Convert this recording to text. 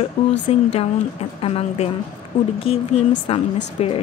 Oozing down among them would give him some inspiration.